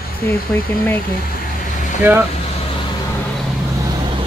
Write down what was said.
See if we can make it. Yeah.